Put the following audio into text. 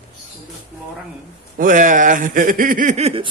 Untuk 10 orang ya. Wah.